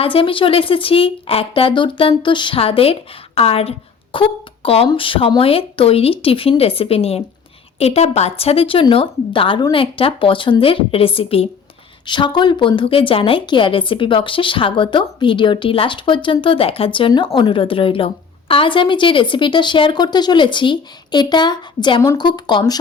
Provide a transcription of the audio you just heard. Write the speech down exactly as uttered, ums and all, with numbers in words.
আজ আমি চলে এসেছি একটা দুর্দান্ত স্বাদের আর খুব কম সময়ে তৈরি টিফিন রেসিপি নিয়ে। এটা বাচ্চাদের জন্য দারুণ একটা পছন্দের রেসিপি। সকল বন্ধুকে জানাই কেয়ার রেসিপি বক্সে স্বাগত। ভিডিওটি লাস্ট পর্যন্ত দেখার জন্য অনুরোধ রইল। আজ আমি যে রেসিপিটা শেয়ার করতে চলেছি, এটা যেমন খুব কম।